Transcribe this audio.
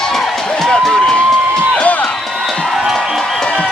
Shake that booty. Yeah.